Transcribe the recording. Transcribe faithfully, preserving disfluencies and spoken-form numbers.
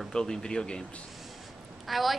Building video games. I like.